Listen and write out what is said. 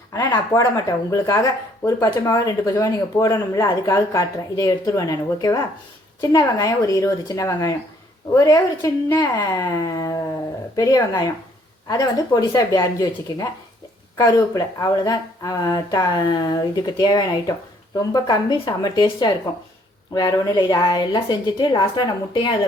ஆனால் நான் போட மாட்டேன். உங்களுக்காக ஒரு பச்சை மிளகா ரெண்டு பச்சை மிளகா நீங்கள் போடணும்ல, அதுக்காக காட்டுறேன். இதை எடுத்துருவேன் நான். ஓகேவா? சின்ன வெங்காயம் ஒரு 20 சின்ன வெங்காயம், ஒரே ஒரு சின்ன பெரிய வெங்காயம், அதை வந்து பொடிசாக இப்படி அரிஞ்சு வச்சுக்கோங்க. கருவேப்பிலை, அவ்வளோதான். இதுக்கு தேவையான ஐட்டம். ரொம்ப கம்மி, செம்ம டேஸ்ட்டாக இருக்கும். வேறு ஒன்றும் இல்லை. இதை எல்லாம் செஞ்சுட்டு லாஸ்ட்டாக நான் முட்டையும் அதில்.